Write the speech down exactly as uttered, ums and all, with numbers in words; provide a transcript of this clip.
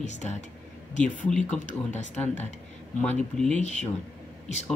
Is that they fully come to understand that manipulation is.